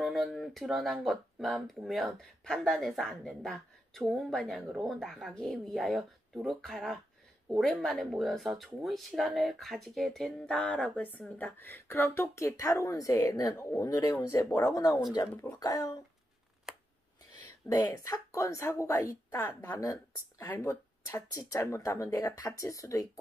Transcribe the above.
드러난 것만 보면 판단해서 안 된다. 좋은 방향으로 나가기 위하여 노력하라. 오랜만에 모여서 좋은 시간을 가지게 된다라고 했습니다. 그럼 토끼 타로 운세에는 오늘의 운세 뭐라고 나오는지 한번 볼까요? 네, 사건 사고가 있다. 나는 자칫 잘못하면 내가 다칠 수도 있고.